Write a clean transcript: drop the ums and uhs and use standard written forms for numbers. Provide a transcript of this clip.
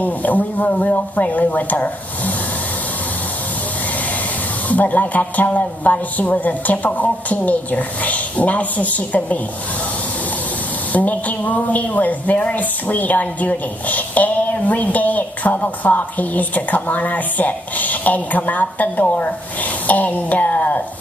We were real friendly with her. But like I tell everybody, she was a typical teenager, nice as she could be. Mickey Rooney was very sweet on Judy. Every day at 12 o'clock, he used to come on our set and come out the door and